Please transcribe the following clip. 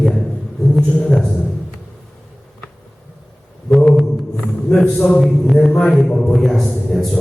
Він нічого не дасть нам. Бо ми в собі не маємо пояснення цього.